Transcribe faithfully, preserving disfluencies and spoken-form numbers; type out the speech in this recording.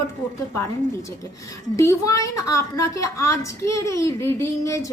করতে পারেন নিজেকে। ডিভাইন আপনাকে আজকের এই রিডিংয়ে।